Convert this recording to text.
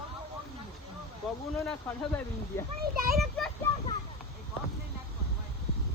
પગુનો ના ખંડ ભાઈ ઇન્ડિયા. પણ ઈ ડાયરેક્ટ ક્યાં?